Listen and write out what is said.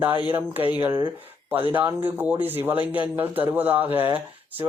2000 கைகள், 14 கோடி சிவலிங்கங்கள் தருவதாக.